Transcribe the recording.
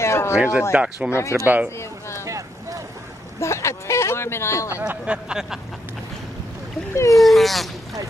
Here's a duck swimming up to the boat. Norman Island.